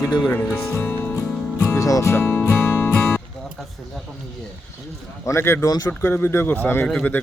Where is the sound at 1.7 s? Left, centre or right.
Left.